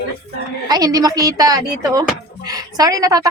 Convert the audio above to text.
Ay, hindi makita dito, oh. Sorry, natatakpan.